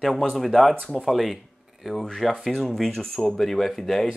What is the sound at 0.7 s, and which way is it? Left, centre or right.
Speech, centre.